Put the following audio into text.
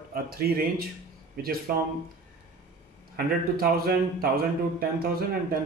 a three range, which is from 100 to 1000, 1000 to 10,000 and 10,000.